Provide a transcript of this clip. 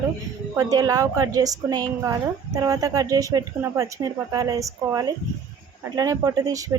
కొద్దిగా లావు కట్ చేసుకున్న ఏం కాదు. తర్వాత కట్ చేసి పెట్టుకున్న పచ్చిమిరపకాయలు వేసుకోవాలి. అట్లనే పొట్టు తీసి.